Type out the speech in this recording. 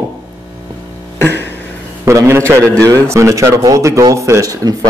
What I'm going to try to do is I'm going to try to hold the goldfish in front.